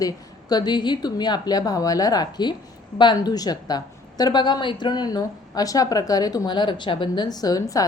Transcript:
कधीही तुम्ही आपल्या भावाला राखी बांधू शकता. तर बघा मैत्रिणींनो, अशा प्रकारे तुम्हाला रक्षाबंधन सण.